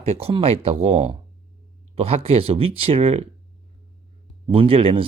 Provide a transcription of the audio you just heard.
앞에 콤마 있다고 또 학교에서 which를 문제를 내는.